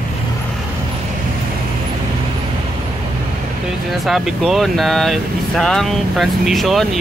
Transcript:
Ito yung sinasabi ko na isang transmission.